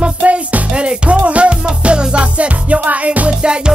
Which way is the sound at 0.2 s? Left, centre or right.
Right.